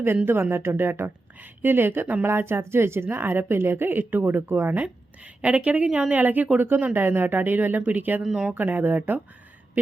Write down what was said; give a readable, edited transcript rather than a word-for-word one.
വെന്ത് വന്നിട്ടുണ്ട് കേട്ടോ. ഇതിലേക്ക് നമ്മൾ ആ ചതച്ച് വെച്ചിരുന്ന അരപ്പിലേക്ക് ഇട്ട് കൊടുക്കുവാണ്. ഇടയ്ക്കിടയ്ക്ക് ഞാൻ ഒന്ന് ഇളക്കി കൊടുക്കുന്നുണ്ടായിരുന്നു കേട്ടോ. അടിയിൽ വല്ലതും പിടിക്കാതെ നോക്കണേ അത് കേട്ടോ.